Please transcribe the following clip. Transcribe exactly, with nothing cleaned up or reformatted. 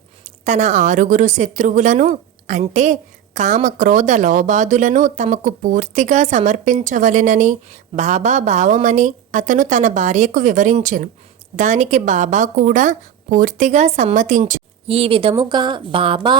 తన ఆరుగురు శత్రువులను, అంటే కామ క్రోధ లోభాదులను తమకు పూర్తిగా సమర్పించవలెనని బాబా భావమని అతను తన భార్యకు వివరించెను. దానికి బాబా కూడా పూర్తిగా సమ్మతించెను. ఈ విధముగా బాబా.